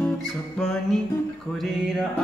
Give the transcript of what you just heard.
सपनी कोरेर।